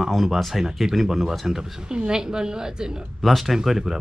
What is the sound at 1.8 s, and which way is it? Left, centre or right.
Speech, right.